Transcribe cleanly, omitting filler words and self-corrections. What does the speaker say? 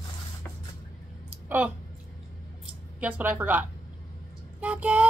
Oh, guess what I forgot? Napkin!